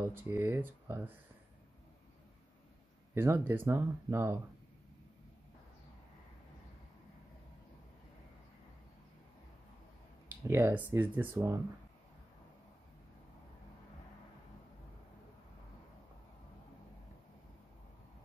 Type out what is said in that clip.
It, but it's not this, no? No. Yes, it's this one.